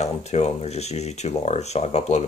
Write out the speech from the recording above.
Them to them. They're just usually too large, so I've uploaded.